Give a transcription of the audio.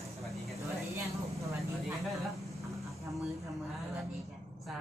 สวัสดีกันด้วย สวัสดียังลูกสวัสดี สวัสดีกันด้วยเหรอ เอาทำมือทำมือสวัสดีค่ะ สา